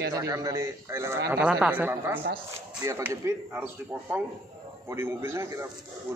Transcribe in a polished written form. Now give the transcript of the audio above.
Kecelakaan dari Laka lantas, ya? Lantas, dia terjepit, harus dipotong bodi mobilnya, kita.